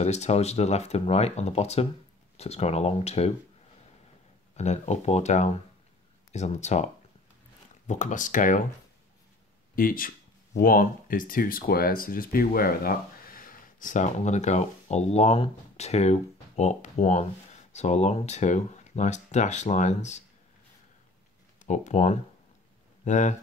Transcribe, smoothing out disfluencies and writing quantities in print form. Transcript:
So this tells you the left and right on the bottom, so it's going along 2, and then up or down is on the top. Look at my scale. Each one is 2 squares, so just be aware of that. So I'm going to go along 2, up 1. So along 2, nice dash lines, up 1, there.